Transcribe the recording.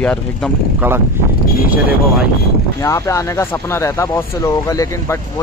यार एकदम कड़क। नीचे देखो भाई, यहाँ पे आने का सपना रहता बहुत से लोगों का, लेकिन बट वो।